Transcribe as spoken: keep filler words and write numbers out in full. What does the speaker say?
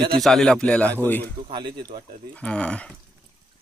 ती चालेल आपल्याला. होय. तू खालीच येतो वाटतं ती. हां.